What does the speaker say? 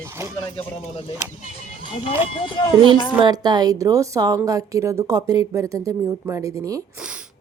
Reels ಮಾಡ್ತಾ ಇದ್ರು. Song ಹಾಕಿರೋದು ಕಾಪಿರೈಟ್ ಬರುತ್ತಂತೆ ಮ್ಯೂಟ್ ಮಾಡಿದ್ದೀನಿ.